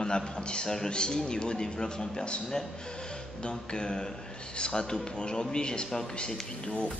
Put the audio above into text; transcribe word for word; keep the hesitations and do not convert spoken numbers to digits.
Mon apprentissage aussi, niveau développement personnel. Donc, euh, ce sera tout pour aujourd'hui. J'espère que cette vidéo